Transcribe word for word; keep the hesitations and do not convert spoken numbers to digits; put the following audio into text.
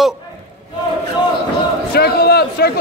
Circle up, circle.